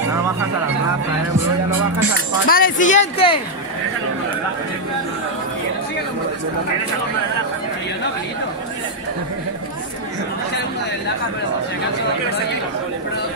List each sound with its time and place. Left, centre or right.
2.4 s speech: left